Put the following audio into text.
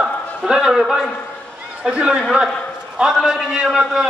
We zijn er weer bij. Hij viel even weg. Aan de leiding hier met.